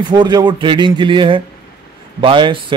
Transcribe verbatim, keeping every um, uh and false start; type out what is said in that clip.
Four जो वो trading के लिए है, बाय।